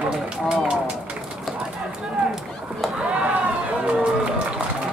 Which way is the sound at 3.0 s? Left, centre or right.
Right.